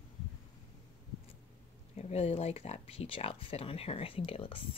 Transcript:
I really like that peach outfit on her. I think it looks